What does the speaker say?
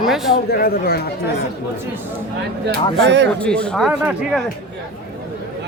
225। না, ঠিক আছে।